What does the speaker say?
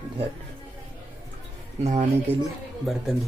इधर नहाने के लिए बर्तन।